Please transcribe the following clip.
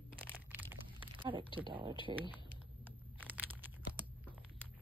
Product to Dollar Tree.